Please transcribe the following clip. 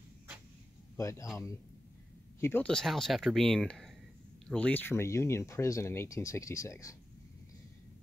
But he built this house after being released from a Union prison in 1866.